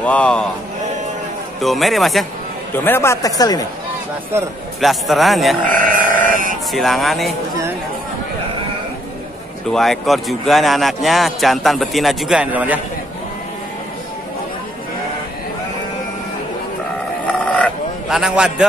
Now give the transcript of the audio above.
Wow. Domer ya Mas ya? Domer apa tekstil ini? Blaster. Blasteran ya. Silangan nih. Dua ekor juga nih anaknya, jantan betina juga ini teman ya. Lanang wadon.